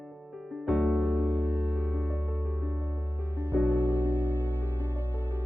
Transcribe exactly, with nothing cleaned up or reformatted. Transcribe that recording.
(no speech)